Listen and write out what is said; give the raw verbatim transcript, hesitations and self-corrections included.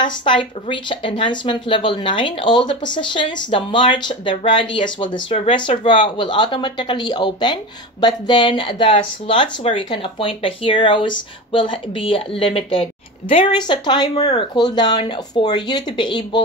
Type reach enhancement level nine, all the positions, the march, the rally, as well as the reservoir will automatically open, but then the slots where you can appoint the heroes will be limited. There is a timer or cooldown for you to be able